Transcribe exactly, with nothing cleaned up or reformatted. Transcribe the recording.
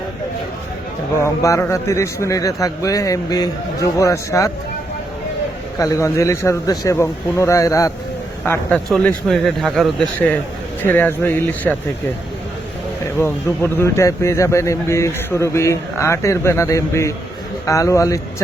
এবং বারোটা তিরিশ মিনিটে থাকবে এমবি যুবরাজ সাত কালীগঞ্জ ইলিশার উদ্দেশ্যে এবং পুনরায় রাত আটটা চল্লিশ মিনিটে ঢাকার উদ্দেশ্যে ছেড়ে আসবে ইলিশা থেকে। এবং দুপুর দুইটায় পেয়ে যাবেন এমবি সুরভি আটের ব্যানার এমবি আলু আলী।